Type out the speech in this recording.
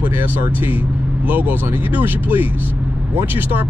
Put SRT logos on it. You do as you please. Once you start